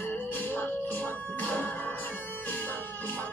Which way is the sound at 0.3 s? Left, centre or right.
Left.